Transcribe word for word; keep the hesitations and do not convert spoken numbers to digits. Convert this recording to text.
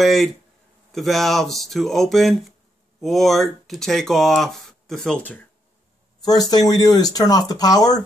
The valves to open or to take off the filter. First thing we do is turn off the power.